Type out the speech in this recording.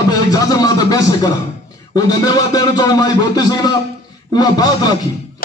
एक जाजम माथे बेसे करां। हूँ धन्यवाद देणो चाहूँ माई भोती सिंह ना, वो बात राखी।